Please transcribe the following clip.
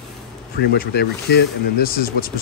Pretty much with every kit. And then this is what's